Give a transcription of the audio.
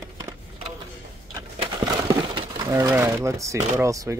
All right, let's see what else we